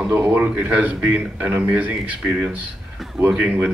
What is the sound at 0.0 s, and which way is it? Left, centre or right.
A man's voice, centre.